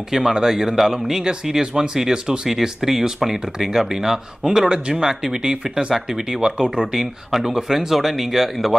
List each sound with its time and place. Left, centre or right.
0.3 s speech: centre
4.6 s speech: right
5.0 s speech: centre
6.9 s speech: centre